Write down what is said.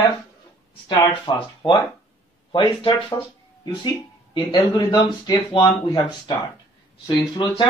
Have start first. Why? Why start first? You see, in algorithm step 1 we have start. So in flowchart.